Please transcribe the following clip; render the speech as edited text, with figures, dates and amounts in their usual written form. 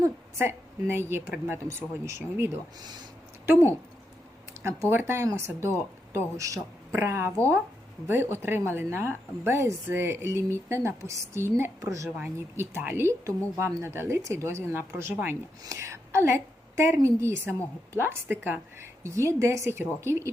Ну, це не є предметом сьогоднішнього відео. Тому повертаємося до того, що право ви отримали на безлімітне, на постійне проживання в Італії, тому вам надали цей дозвіл на проживання. Але термін дії самого пластика є 10 років. І